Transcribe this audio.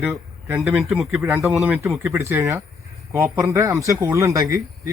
ഒരു 2 മിനിറ്റ് മുക്കി, 2-3 മിനിറ്റ് മുക്കി പിടിച്ചു കഴിഞ്ഞാൽ കോപ്പറിന്റെ അംശം കൂടുതലുണ്ടെങ്കിൽ ഈ